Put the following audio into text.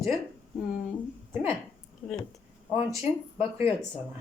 Dün. Değil mi? Evet. Onun için bakıyordu sana.